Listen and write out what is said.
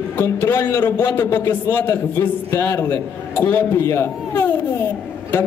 Контрольну роботу по кислотах ви стерли. Копія. Так.